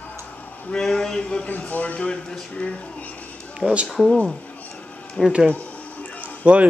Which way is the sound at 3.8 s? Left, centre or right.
Centre.